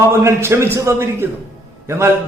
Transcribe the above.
പാപങ്ങൾ ക്ഷമിച്ചു തന്നിരിക്കുന്നു. എന്നാൽ